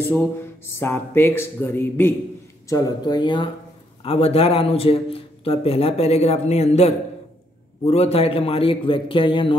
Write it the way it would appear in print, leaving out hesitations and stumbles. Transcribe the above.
શું? સાપેક્ષ ગરીબી. ચલો, તો અહીંયા આ વધારાનું છે, તો આ પહેલા પેરેગ્રાફની અંદર પૂરો થાય એટલે મારી એક વ્યાખ્યા અહીંયા.